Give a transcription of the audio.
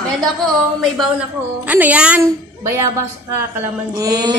Meron ako, oh, may baon ako. Ano yan? Bayabas ka, kalamansi.